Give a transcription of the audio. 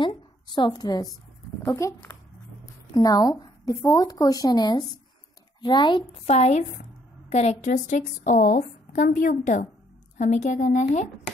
Softwares. Okay, now the fourth question is write 5 characteristics of computer. हमें क्या करना है?